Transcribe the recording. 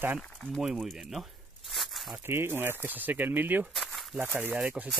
Están muy muy bien, ¿no? Aquí, una vez que se seque el mildiu, la calidad de cosecha.